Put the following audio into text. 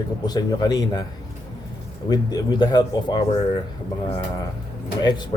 Ko po sa inyo kanina, with the help of our mga experts.